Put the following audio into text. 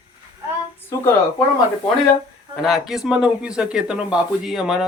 શું કરો? કોના માટે પાણી લે? અને આ કિસ્મત ઉપી શકે તનો બાપુજી અમારા.